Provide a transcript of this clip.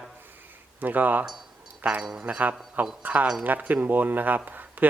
นี่ก็แต่งนะครับ เอาข้างงัดขึ้นบนนะครับ เพื่อ